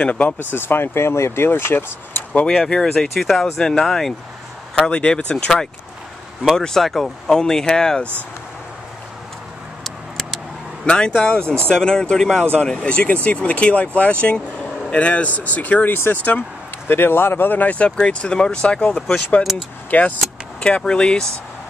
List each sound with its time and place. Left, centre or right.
0.0 s speech: left
0.4 s speech: left
2.4 s speech: centre
4.8 s speech: centre
9.8 s vehicle: centre
10.9 s speech: centre; by 16.0 s left
16.3 s vehicle: left
16.9 s speech: left
20.6 s speech: centre